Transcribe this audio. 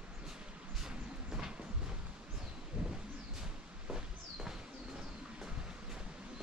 (no speech)